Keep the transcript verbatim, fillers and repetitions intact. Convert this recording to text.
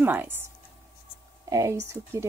Demais. É isso que eu queria.